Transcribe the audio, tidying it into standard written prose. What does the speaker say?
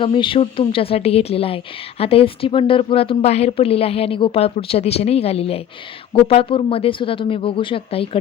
मी shoot तुमच्यासाठी घेतलेला आहे. आता ST पंढरपुरातून बाहेर पडलेली आहे आणि गोपाळपूरच्या दिशेने निघालेली आहे. गोपाळपूरमध्ये सुद्धा तुम्ही बघू शकता इकडे.